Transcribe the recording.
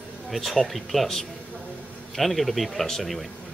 It's hoppy plus. I'm going to give it a B plus anyway.